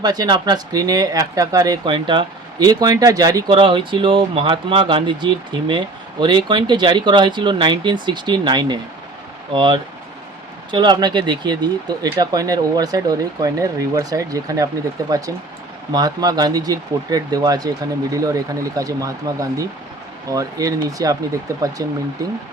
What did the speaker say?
পাচ্ছেন আপনার স্ক্রিনে 1 টাকার এই কয়েনটা। এই কয়েনটা জারি করা হয়েছিল মহাত্মা গান্ধীজির থিমে, আর এই কয়েনকে জারি করা হয়েছিল 1969-এ। আর চলো আপনাকে দেখিয়ে দিই। তো এটা কয়েনের ওভার সাইড আর এই কয়েনের রিভার সাইড, যেখানে আপনি দেখতে পাচ্ছেন মহাত্মা গান্ধীজির পোর্ট্রেট দেওয়া আছে এখানে মিডিলে, আর এখানে লেখা আছে মহাত্মা গান্ধী। আর এর নিচে আপনি দেখতে পাচ্ছেন মিন্টিং।